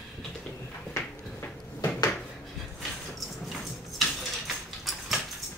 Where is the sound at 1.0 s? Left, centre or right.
Left.